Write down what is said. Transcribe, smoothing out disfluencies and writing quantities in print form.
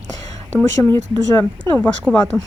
Тому що мені тут дуже, ну, важкувато.